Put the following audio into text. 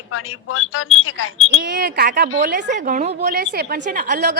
પણ એ બોલતો નથી કાંઈ. એ કાકા બોલે છે, ઘણું બોલે છે, પણ છે ને અલગ.